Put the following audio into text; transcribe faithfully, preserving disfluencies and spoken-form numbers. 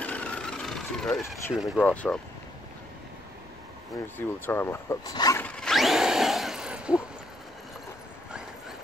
See that it's chewing the grass up. You see all the time marks.